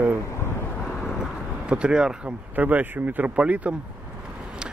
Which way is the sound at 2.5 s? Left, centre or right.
Right.